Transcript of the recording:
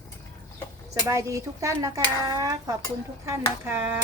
สบายดีทุกท่านนะคะ ขอบคุณทุกท่านนะคะ